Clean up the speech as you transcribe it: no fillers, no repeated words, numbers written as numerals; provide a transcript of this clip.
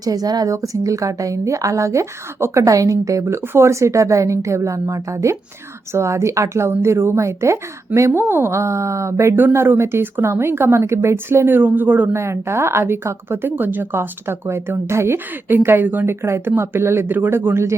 చేశారు. అది ఒక సింగిల్ కాట్ అయింది. అలాగే ఒక dining table, 4 seater dining table అనమాట అది. సో అది అట్లా ఉంది రూమ్ అయితే. మేము బెడ్ ఉన్న రూమే తీసుకున్నాము. ఇంకా మనకి బెడ్స్ లేని రూమ్స్ కూడా ఉన్నాయంట. అవి కాకపోతే ఇంకొంచెం కాస్ట్ తక్కువ అయితే ఉంటాయి. ఇంకా ఇదిగోండి ఇక్కడైతే మా పిల్లలు ఇద్దరు కూడా గుండ్లు.